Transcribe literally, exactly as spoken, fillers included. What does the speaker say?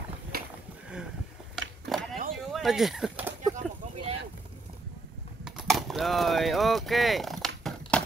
Rồi ok.